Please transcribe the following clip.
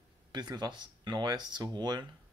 Bisschen was Neues zu holen.